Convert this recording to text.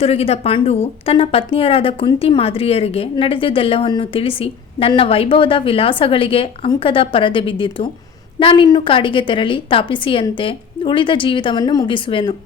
ತಿರುಗಿದ ಪಾಂಡುವು ತನ್ನ ಪತ್ನಿಯರಾದ ಕುಂತಿ ಮಾದ್ರಿಯರಿಗೆ ನಡೆದುದೆಲ್ಲವನ್ನೂ ತಿಳಿಸಿ, ನನ್ನ ವೈಭವದ ವಿಲಾಸಗಳಿಗೆ ಅಂಕದ ಪರದೆ ಬಿದ್ದಿತು. ನಾನಿನ್ನು ಕಾಡಿಗೆ ತೆರಳಿ ತಾಪಸಿಯಂತೆ ಉಳಿದ ಜೀವಿತವನ್ನು ಮುಗಿಸುವೆನು.